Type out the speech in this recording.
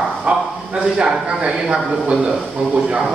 好，那接下来刚才因为他不是昏了，昏过去，然后。